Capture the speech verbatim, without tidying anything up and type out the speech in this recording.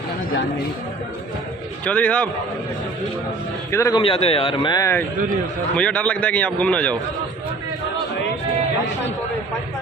चौधरी साहब किधर गुम जाते हो यार? मैं मुझे डर लगता है कि आप गुम ना जाओ।